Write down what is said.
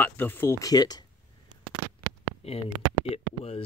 The full kit, and it was